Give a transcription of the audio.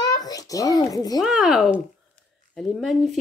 Waouh, waouh. Elle est magnifique.